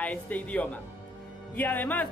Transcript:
A este idioma. Y además,